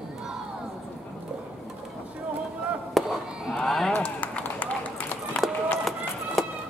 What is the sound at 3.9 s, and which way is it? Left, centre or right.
Run, left.